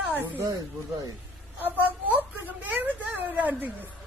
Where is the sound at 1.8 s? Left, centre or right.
Right.